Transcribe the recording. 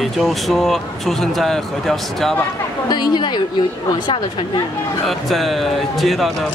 也就是说，出生在核雕世家吧。那您现在有往下的传承人吗？在街道的。